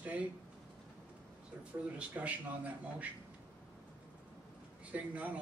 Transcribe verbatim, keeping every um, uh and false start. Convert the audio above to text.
State. Is there further discussion on that motion? Seeing none,